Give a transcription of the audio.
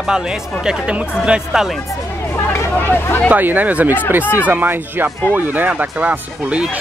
Cuiabalense, porque aqui tem muitos grandes talentos. Tá aí, né, meus amigos? Precisa mais de apoio, né, da classe política.